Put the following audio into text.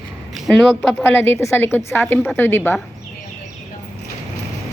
Ang luwag pa pala dito sa likod sa atin pa to, di ba?